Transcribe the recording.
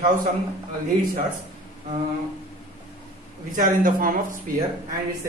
Have some lead shards which are in the form of sphere and its